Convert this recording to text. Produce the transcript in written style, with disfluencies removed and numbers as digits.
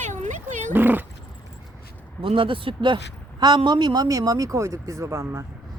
Ne koyalım? Bunun adı Sütlü. Ha, mami mami mami koyduk biz babanla.